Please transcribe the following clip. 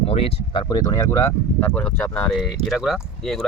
মরিচ, তারপরে ধনিয়ার গুঁড়া, তারপরে হচ্ছে আপনার এই জিরা গুঁড়া দিয়ে এগুলো।